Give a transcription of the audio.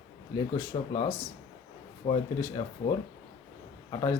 তাহলে 2100 plus 35 F4 28।